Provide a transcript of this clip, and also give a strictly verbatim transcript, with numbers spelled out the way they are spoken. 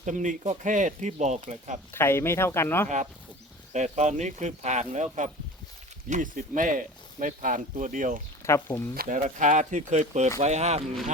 ตำหนิก็แค่ที่บอกแหละครับ ไข่ไม่เท่ากันเนาะ ครับผมแต่ตอนนี้คือผ่านแล้วครับ ยี่สิบแม่ไม่ผ่านตัวเดียว ครับผม แต่ราคาที่เคยเปิดไว้ห้าหมื่น